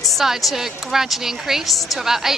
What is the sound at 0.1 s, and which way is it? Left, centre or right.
A woman's voice, centre.